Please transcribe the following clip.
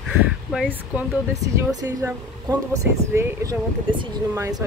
Mas quando eu decidir, quando vocês verem, eu já vou ter decidido mais.